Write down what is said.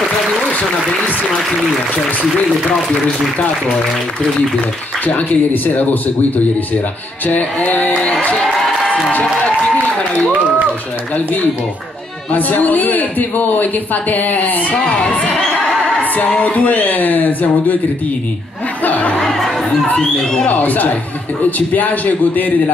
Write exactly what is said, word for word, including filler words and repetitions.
Tra di voi c'è una bellissima alchimia, cioè si vede proprio il risultato, è incredibile. Cioè anche ieri sera, avevo seguito ieri sera, cioè, eh, c'è, c'è un'alchimia meravigliosa, cioè dal vivo. Ma siamo volete due... voi che fate cose? Siamo due, siamo due cretini. No, in fin dei conti, Però, sai, cioè, ci piace godere della